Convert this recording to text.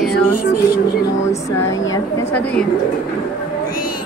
Elsie Mimosa. Ya, yang satunya.